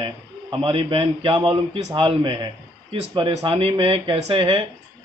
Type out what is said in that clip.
हमारी बहन क्या मालूम किस हाल में है, किस परेशानी में है, कैसे है।